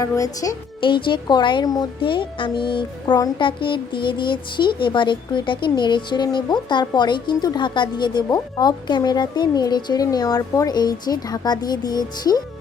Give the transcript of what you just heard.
রয়েছে। এই যে কড়াইয়ের মধ্যে আমি কর্নটাকে দিয়ে দিয়েছি। এবার একটু এটাকে নেড়ে চেড়ে নেব, তারপরেই কিন্তু ঢাকা দিয়ে দেব। অফ ক্যামেরাতে নেড়ে চেড়ে নেওয়ার পর এই যে ঢাকা দিয়ে দিয়েছি।